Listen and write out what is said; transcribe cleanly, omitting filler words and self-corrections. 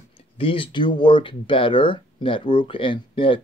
These do work better, Netrook and